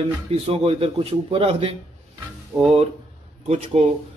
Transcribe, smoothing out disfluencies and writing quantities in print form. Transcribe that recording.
इन पीसों को इधर कुछ ऊपर रख दें और कुछ को।